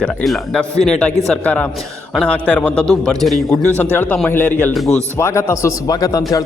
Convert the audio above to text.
ಇಲ್ಲ, ಡೆಫಿನೆಟ್ ಆಗಿ ಸರ್ಕಾರ ಹಣ ಹಾಕ್ತಾ ಇರುವಂಥದ್ದು ಭರ್ಜರಿ ಗುಡ್ ನ್ಯೂಸ್ ಅಂತ ಹೇಳ್ತಾ, ಮಹಿಳೆಯರಿಗೆ ಎಲ್ರಿಗೂ ಸ್ವಾಗತ ಸುಸ್ವಾಗತ ಅಂತ ಹೇಳ್ತಾ.